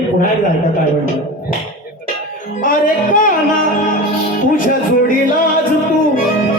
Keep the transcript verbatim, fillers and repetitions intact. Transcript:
पुन्हा एकदा ऐका काय म्हणतो. अरे काना, तुझ्या जोडीला आज तू.